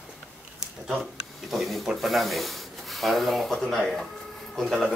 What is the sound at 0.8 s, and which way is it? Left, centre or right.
Speech, centre.